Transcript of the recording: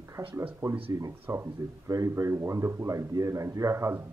Cashless policy in itself is a very, very wonderful idea. Nigeria has